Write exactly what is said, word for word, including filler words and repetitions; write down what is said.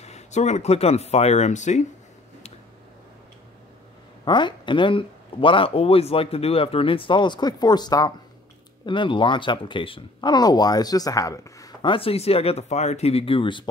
So we're gonna click on Fire M C. All right, and then what I always like to do after an install is click force stop and then launch application. I don't know why, it's just a habit. All right, so you see I got the Fire T V Guru